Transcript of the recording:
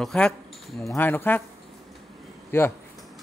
Nó khác, mùng 2 nó khác. Chưa?